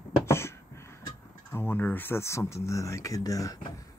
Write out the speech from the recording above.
I wonder if that's something that I could